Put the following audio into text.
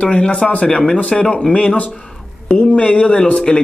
Enlazados sería menos 0 menos un medio de los